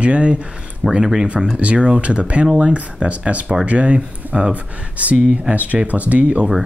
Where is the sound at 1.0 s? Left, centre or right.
Centre.